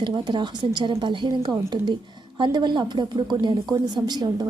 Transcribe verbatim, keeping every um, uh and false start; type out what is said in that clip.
తర్వాత రాహు సంచారం బలహీనంగా ఉంటుంది. అందువల్ల అప్పుడప్పుడు కొన్ని అనుకోని సమస్యలు ఉండవచ్చు.